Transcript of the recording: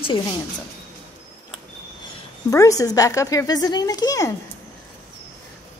Too handsome. Bruce is back up here visiting again.